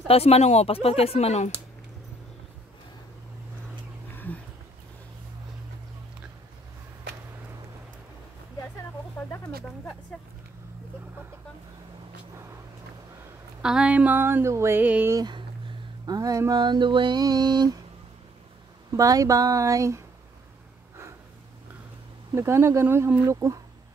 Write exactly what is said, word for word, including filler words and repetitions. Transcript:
Tapos Manong oh, paspas kay si Manong. Di asa na ko palda kay mabangga siya. Di ko patikang. I'm on the way. I'm on the way. Bye bye. Nagana ganoy hamlok ko.